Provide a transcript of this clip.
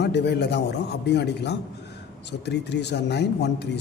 டிவைடில் தான் வரும். அப்படியும் அடிக்கலாம். So 3 3 are 9, 1 3.